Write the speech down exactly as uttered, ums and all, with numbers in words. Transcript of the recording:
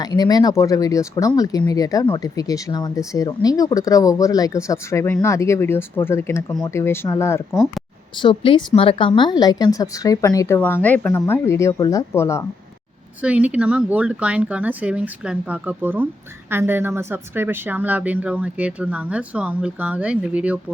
இனிமேல் நான் போடுற வீடியோஸ் கூட உங்களுக்கு இமீடியட்டாக நோட்டிஃபிகேஷனில் வந்து சேரும். நீங்கள் கொடுக்குற ஒவ்வொரு லைக்கும் சப்ஸ்கிரைபும் இன்னும் அதிக வீடியோஸ் போடுறதுக்கு எனக்கு மோட்டிவேஷ்னலாக இருக்கும். ஸோ ப்ளீஸ் மறக்காமல் like and subscribe பண்ணிவிட்டு வாங்க. இப்போ நம்ம வீடியோக்குள்ளே போகலாம். ஸோ இன்றைக்கி நம்ம கோல்டு காயின்கான சேவிங்ஸ் பிளான் பார்க்க போகிறோம். அண்டு நம்ம சப்ஸ்கிரைபர் ஷியாம்லா அப்படின்றவங்க கேட்டிருந்தாங்க. ஸோ அவங்களுக்காக இந்த வீடியோ போ.